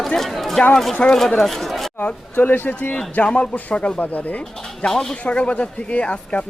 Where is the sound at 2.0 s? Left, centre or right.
Left.